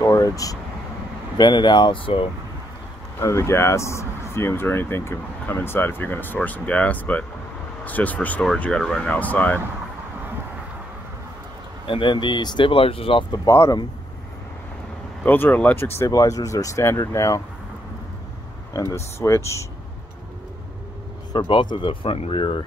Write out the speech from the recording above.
Storage, vent it out so none of the gas fumes or anything can come inside if you're going to store some gas, but it's just for storage. You got to run it outside. And then the stabilizers off the bottom, those are electric stabilizers. They're standard now. And the switch for both of the front and rear.